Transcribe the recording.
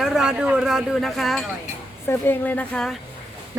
รอดูรอดูนะคะ เสิร์ฟเองเลยนะคะ